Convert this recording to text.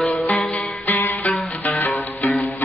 (no speech)